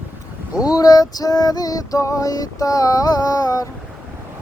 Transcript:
পুড়েছে হৃদয় তার।